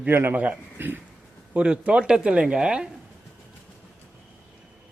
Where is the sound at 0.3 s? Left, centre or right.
Right.